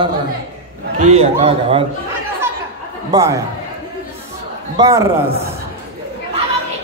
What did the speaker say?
Aquí acaba de acabar. Vaya. Barras.